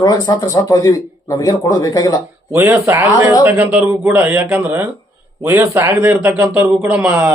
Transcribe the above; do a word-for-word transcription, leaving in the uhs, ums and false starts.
ಒಳಗೆ ಸತ್ರ ಸತ್ತು ಹೋದೀವಿ, ನಮಗೇನು ಕೊಡೋದು ಬೇಕಾಗಿಲ್ಲ. ವಯಸ್ಸು ಆಗದೆ ಇರ್ತಕ್ಕಂಥವ್ರಿಗೂ ಕೂಡ, ಯಾಕಂದ್ರ ವಯಸ್ಸು ಆಗದೆ ಇರ್ತಕ್ಕಂಥವ್ರಿಗೂ ಕೂಡ ಮಾ.